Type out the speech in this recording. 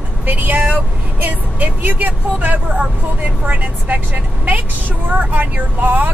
Video is if you get pulled over or pulled in for an inspection, make sure on your log.